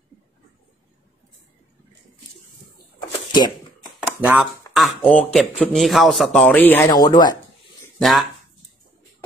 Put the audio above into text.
เก็บ นะครับอ่ะโอเก็บชุดนี้เข้า story ให้นะโอ๊ตด้วย นะ